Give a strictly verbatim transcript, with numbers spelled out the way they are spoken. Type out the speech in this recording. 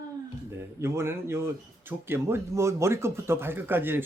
네, 이번에는 요 좁게 뭐, 뭐 머리끝부터 발끝까지.